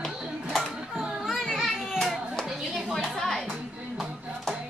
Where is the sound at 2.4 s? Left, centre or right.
Centre.